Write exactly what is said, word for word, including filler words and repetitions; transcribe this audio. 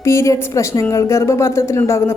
Periods പ്രശ്നങ്ങൾ, ഗർഭപാത്രത്തിലുണ്ടാകുന്ന.